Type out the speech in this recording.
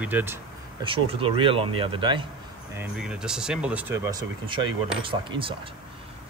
We did a short little reel on the other day, and we're going to disassemble this turbo so we can show you what it looks like inside.